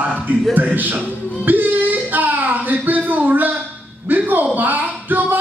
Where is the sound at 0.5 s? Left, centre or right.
Right.